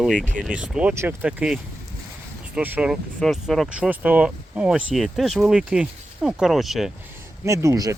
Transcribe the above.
Великий лісточок такий. 146-го, ну ось є теж великий. Ну, коротше, не дуже.